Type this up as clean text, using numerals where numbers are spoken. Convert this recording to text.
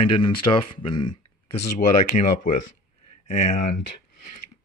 And stuff, and this is what I came up with. And